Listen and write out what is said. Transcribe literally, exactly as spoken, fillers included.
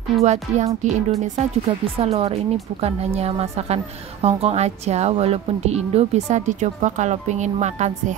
Buat yang di Indonesia juga bisa lor, ini bukan hanya masakan Hongkong aja, walaupun di Indo bisa dicoba kalau pengen makan sehat.